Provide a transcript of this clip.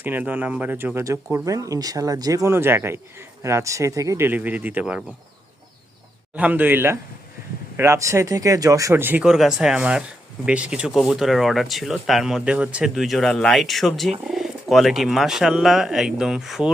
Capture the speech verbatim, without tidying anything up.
স্ক্রিনে দেওয়া নাম্বারে যোগাযোগ করবেন, ইনশাল্লাহ যে কোনো জায়গায় রাজশাহী থেকে ডেলিভারি দিতে পারবো। আলহামদুলিল্লাহ, রাজশাহী থেকে যশোর ঝিকরগাছায় আমার বেশ কিছু কবুতরের অর্ডার ছিল। তার মধ্যে হচ্ছে দুই জোড়া লাইট সবজি, কোয়ালিটি মাশাল্লাহ একদম ফুল।